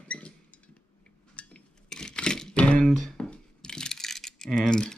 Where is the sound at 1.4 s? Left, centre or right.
Left.